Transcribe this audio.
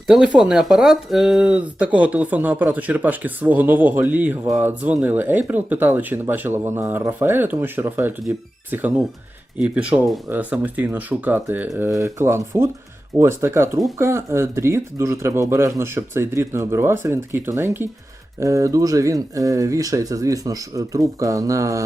Телефонний апарат. З такого телефонного апарату черепашки з свого нового лігва дзвонили Ейприл, питали, чи не бачила вона Рафаеля, тому що Рафаель тоді психанув і пішов самостійно шукати клан Фут. Ось така трубка, дріт. Дуже треба обережно, щоб цей дріт не обірвався, він такий тоненький. Дуже він вішається, звісно ж, трубка на